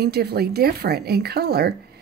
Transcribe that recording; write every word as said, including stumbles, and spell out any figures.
Distinctively different in color.